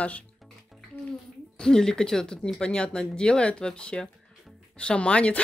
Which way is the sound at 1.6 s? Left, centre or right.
Centre.